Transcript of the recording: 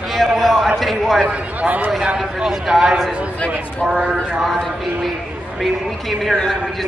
Yeah, well, I tell you what, I'm really happy for these guys and our owner John and Pee Wee. I mean, we came here tonight, we just